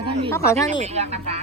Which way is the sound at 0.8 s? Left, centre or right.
Right.